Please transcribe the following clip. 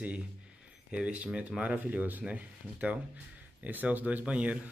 Esse revestimento maravilhoso, né? Então, esses são os dois banheiros.